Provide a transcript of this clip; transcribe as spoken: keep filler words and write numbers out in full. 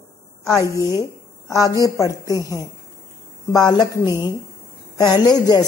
आइए आगे पढ़ते हैं। बालक ने पहले जैसे।